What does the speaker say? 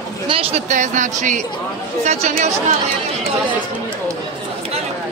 Nešto te, znači, sad će on još malo, jer još dolje.